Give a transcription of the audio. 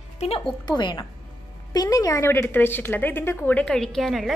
പിന്നെ ഉപ്പ് വേണം. പിന്നെ ഞാനിവിടെ എടുത്തു വെച്ചിട്ടുള്ളത് ഇതിന്റെ കൂടെ കഴിക്കാനുള്ള